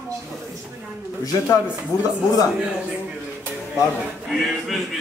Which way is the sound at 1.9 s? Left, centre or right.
Left.